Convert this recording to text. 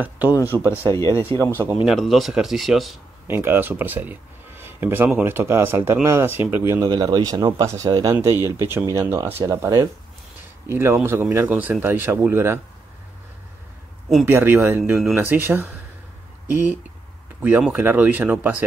Todo en super serie, es decir, vamos a combinar dos ejercicios en cada super serie. Empezamos con estocadas alternadas, siempre cuidando que la rodilla no pase hacia adelante y el pecho mirando hacia la pared. Y la vamos a combinar con sentadilla búlgara, un pie arriba de una silla, y cuidamos que la rodilla no pase.